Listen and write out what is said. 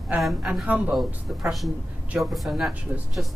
And Humboldt, the Prussian geographer and naturalist, just